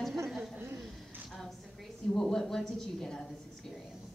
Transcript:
So Gracie, what did you get out of this experience?